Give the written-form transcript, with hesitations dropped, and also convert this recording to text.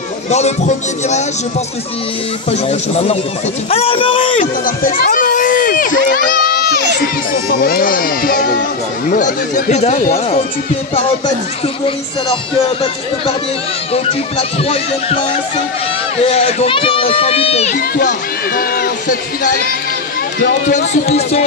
Dans le premier virage, je pense que c'est pas Julien Chausson qui est en septième. Allez, Amaury! Supplisson s'en va la victoire. La deuxième place est pour l'instant occupée par Baptiste Maurice, alors que Baptiste Barbier occupe la troisième place. Et donc sans doute victoire dans cette finale de Antoine Supplisson.